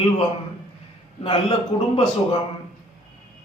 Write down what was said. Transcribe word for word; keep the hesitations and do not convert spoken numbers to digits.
செல்வம், நல்ல குடும்ப சுகம்.